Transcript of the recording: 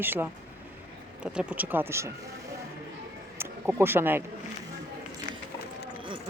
Йшла. Та треба почекати ще. Коко Шанель.